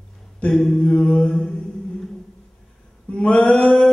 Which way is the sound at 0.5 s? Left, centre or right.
Centre.